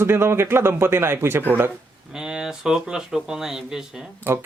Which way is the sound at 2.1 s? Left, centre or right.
Centre.